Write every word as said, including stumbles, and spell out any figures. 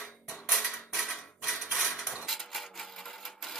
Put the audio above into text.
(no speech)